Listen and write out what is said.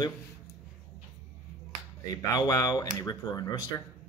A Bow Wow and a Rip Roarin' Roaster.